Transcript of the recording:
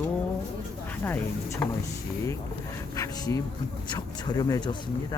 하나에 2,000원씩 값이 무척 저렴해졌습니다.